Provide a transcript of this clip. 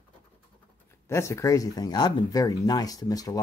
That's the crazy thing. I've been very nice to Mr.